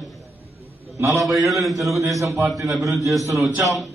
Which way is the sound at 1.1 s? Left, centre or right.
Centre.